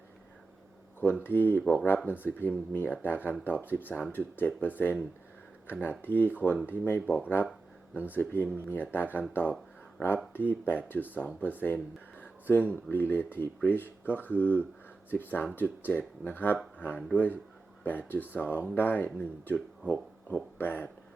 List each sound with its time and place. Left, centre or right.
1.2 s speech: left
19.9 s speech: left